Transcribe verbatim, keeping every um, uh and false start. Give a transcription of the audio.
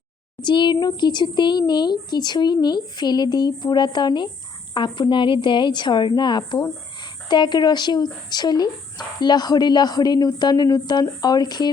জীর্ণ কিছুতেই নেই, কিছুই নেই, ফেলে দিই পুরাতনে, আপনারে দেয় ঝর্ণা আপন ত্যাগ রসে উচ্ছলি, লহরে লহরে নূতন নূতন অর্ঘ্যের।